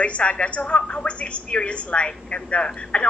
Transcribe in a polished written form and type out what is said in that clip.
Loyzaga. So how was the experience like? And ano